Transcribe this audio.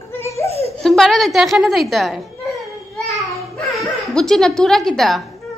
তুমি বাইরে যাইতায়, কেনে যাইতায়? বুঝছি না, তুরা কিতা?